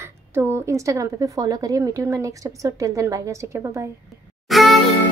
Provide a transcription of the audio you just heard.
तो इंस्टाग्राम पे भी फॉलो करिए। Meet you in my next episode, till then bye guys, ठीक है, बाय बाय।